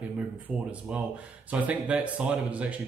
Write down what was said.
there moving forward as well. So I think that side of it is actually